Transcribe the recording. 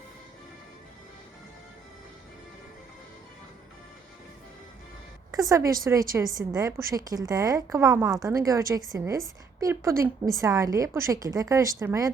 Kısa bir süre içerisinde bu şekilde kıvam aldığını göreceksiniz. Bir puding misali bu şekilde karıştırmaya